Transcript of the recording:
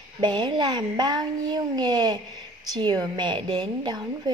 Bé làm bao nhiêu nghề, chiều mẹ đến đón về.